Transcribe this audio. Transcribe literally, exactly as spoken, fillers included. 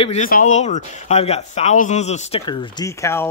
Just all over. I've got thousands of stickers, decals.